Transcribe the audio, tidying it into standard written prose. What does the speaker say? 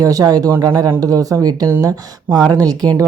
അത്യാവശ്യമായതുകൊണ്ടാണ് 2 ദിവസം വീട്ടിൽ നിന്ന് മാറി നിൽക്കേണ്ടി.